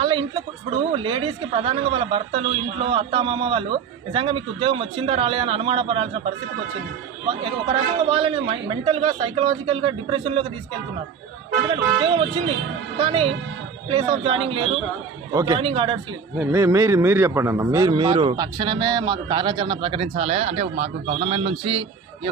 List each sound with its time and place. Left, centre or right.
0.0 s a sound: centre
0.9 s a man's voice: right
7.4 s a man's voice: right
11.7 s a man's voice: right
16.4 s a man's voice: centre